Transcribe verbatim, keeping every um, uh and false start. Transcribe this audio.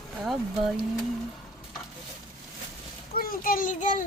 बाई. कोणतरी.